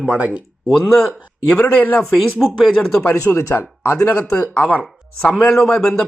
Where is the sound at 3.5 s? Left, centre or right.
Left.